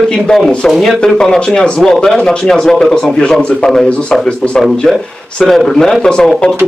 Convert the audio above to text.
Wielkim domu są nie tylko naczynia złote, naczynia złote to są wierzący w Pana Jezusa Chrystusa ludzie, srebrne to są odkupieni.